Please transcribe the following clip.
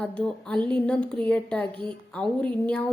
ಅದು ಅಲ್ಲಿ ಇನ್ನೊಂದು ಕ್ರಿಯೇಟ್ ಆಗಿ ಅವ್ರು ಇನ್ಯಾವ.